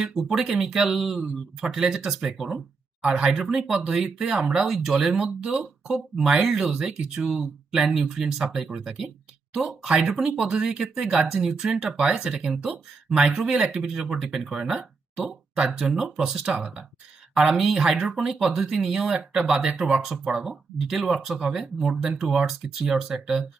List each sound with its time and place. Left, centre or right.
0.3 s speech: centre
3.1 s speech: right
3.3 s speech: centre
4.4 s speech: centre
20.2 s speech: centre
22.4 s speech: centre